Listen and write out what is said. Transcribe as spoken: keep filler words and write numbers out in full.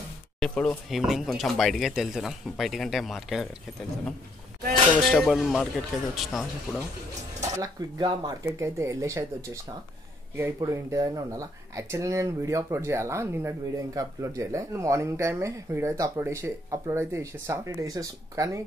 ఇప్పుడు ఈవినింగ్ కొంచెం బయటకి అయితే వెళ్తున్నాం. బయటకంటే మార్కెట్ దగ్గరికి అయితే వెళ్తున్నాం. సో వెజిటబుల్ మార్కెట్కి అయితే వచ్చిన ఇప్పుడు. అట్లా క్విక్గా మార్కెట్కి అయితే వెళ్ళేసి అయితే వచ్చేసిన. ఇక ఇప్పుడు ఇంటి దగ్గరనే ఉండాలా. యాక్చువల్లీ నేను వీడియో అప్లోడ్ చేయాలా, నిన్నటి వీడియో ఇంకా అప్లోడ్ చేయలే. నేను మార్నింగ్ టైమే వీడియో అయితే అప్లోడ్ చేసి అప్లోడ్ అయితే చేసేస్తా త్రీ డేసెస్. కానీ.